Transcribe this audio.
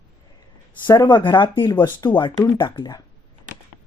सर्व घरातील वस्तू वाटून टाकल्या.